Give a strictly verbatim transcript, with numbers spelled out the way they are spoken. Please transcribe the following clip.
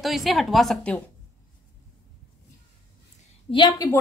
तो इसे हटवा सकते हो। ये आपकी।